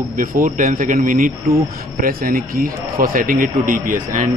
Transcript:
Before 10 seconds we need to press any key for setting it to DPS, and